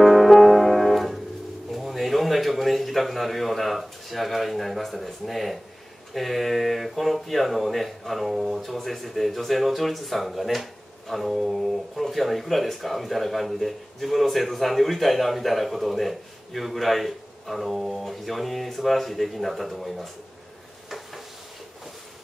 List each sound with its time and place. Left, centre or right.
0.0 s music: centre
1.7 s a man's voice: centre